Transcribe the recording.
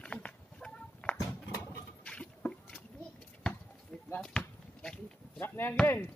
Drop na yan, Glenn.